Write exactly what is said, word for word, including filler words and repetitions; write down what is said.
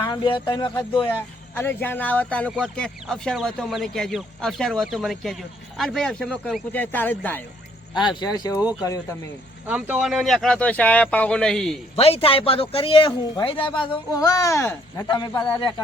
બે ત્રણ વખત ધોયા. અને જ્યાં ના આવે તાનું કોક કે અવસર હોય તો મને કહેજો, અવસર હોય તો મને કહેજો. અને ભાઈ અવસરમાં કંકુ ત્યાં તારે જ ના આવ્યો. હા, અવસર છે એવો કર્યો તમે. આમ તો મને નીકળા તો શાય પાવો નહીં. ભાઈ થાય પાછો કરીએ હું. ભાઈ થાય પાછો. ઓહો. ના તમે પાછા.